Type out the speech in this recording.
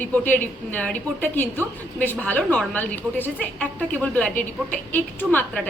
রিপোর্টটা কিন্তু বেশ ভালো, নর্মাল রিপোর্ট এসেছে। একটা কেবল ব্লাডের রিপোর্টটা একটু মাত্রাটা